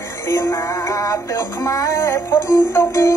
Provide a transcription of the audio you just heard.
ពេលណាទើបខ្មែរផុតទុក្ខ?